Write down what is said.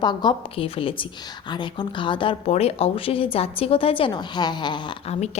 গপ খেয়ে ফেলেছি। আর এখন খাওয়া দাওয়ার পরে অবশেষে যাচ্ছি কোথায় যেন? হ্যাঁ হ্যাঁ হ্যাঁ, আমি।